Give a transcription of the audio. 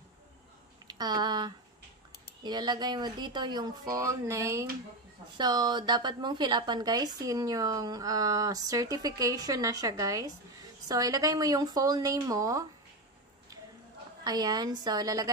Ilalagay mo dito yung full name. So, dapat mong fill upan, guys. Yun yung certification na siya, guys. So, ilagay mo yung full name mo. Ayan. So, ilalagay